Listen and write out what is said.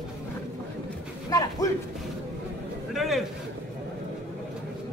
Nada.